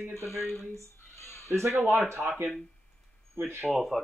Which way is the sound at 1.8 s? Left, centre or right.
Right.